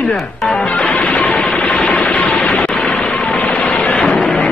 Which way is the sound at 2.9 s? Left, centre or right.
Centre.